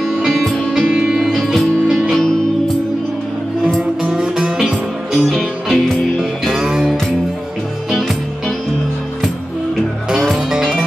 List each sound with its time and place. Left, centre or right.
1.1 s music: centre
4.0 s music: centre
6.4 s music: centre
10.2 s music: centre